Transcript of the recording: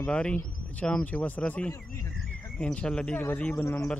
باري، چا هم چې وس رسي ان شاء الله دې کې به زه نمبر.